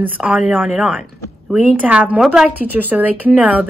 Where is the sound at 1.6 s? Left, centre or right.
Right.